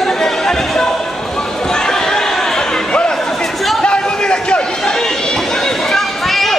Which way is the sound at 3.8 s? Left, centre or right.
Centre.